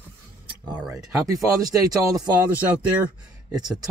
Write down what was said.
All right. Happy Father's Day to all the fathers out there. It's a